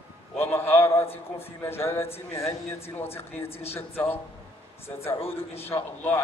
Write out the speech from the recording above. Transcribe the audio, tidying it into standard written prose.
ومهاراتكم في مجالات مهنية وتقنية شتى ستعود إن شاء الله.